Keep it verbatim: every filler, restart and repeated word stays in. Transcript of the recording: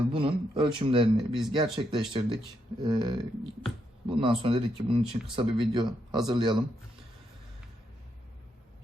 Bunun ölçümlerini biz gerçekleştirdik. Bundan sonra dedik ki bunun için kısa bir video hazırlayalım.